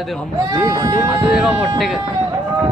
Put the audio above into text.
අම්මා මේ වටේම අද දෙනවා පොට් එක.